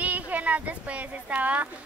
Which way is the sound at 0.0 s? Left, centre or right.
Right.